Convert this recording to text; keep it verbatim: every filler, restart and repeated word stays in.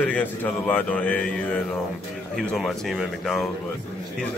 Played against each other a lot during A A U, and um, he was on my team at McDonald's, but he's